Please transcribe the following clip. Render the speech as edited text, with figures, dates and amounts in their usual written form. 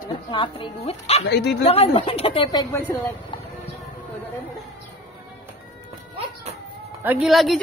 Ngantri duit. Nah, itu. Jangan KTP gue jelek. Lagi.